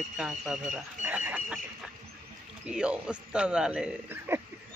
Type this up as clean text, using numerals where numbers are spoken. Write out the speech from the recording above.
কাঁকড়া ধরা কি অবস্থা জালে।